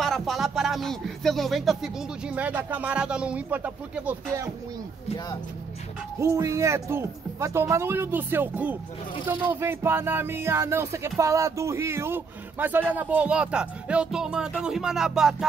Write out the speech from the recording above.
Para falar para mim, seus 90 segundos de merda, camarada, não importa porque você é ruim. Yeah. Ruim é tu, vai tomar no olho do seu cu. Então não vem pra na minha não, cê quer falar do Rio, mas olha na bolota, eu tô mandando rima na batalha.